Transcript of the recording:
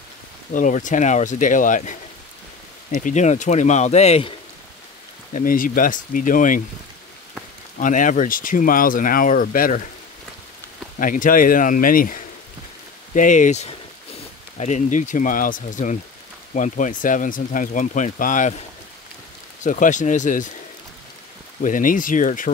A little over 10 hours of daylight. And if you're doing a 20-mile day, that means you best be doing on average 2 miles an hour or better. I can tell you that on many days, I didn't do 2 miles. I was doing 1.7, sometimes 1.5. So the question is with an easier terrain,